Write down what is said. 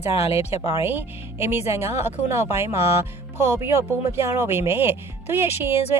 ကြတာလည်းဖြစ်ပါတယ်။အေမီဇန်ကအခုနောက်ပိုင်းမှာဖော်ပြီးတော့ပိုးမပြတော့ပေမဲ့သူ့ရဲ့ရှင်ရင်ဆွဲ။